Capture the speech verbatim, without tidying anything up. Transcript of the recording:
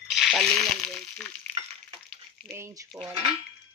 పల్లీలను వేసి వేయించుకోవాలి.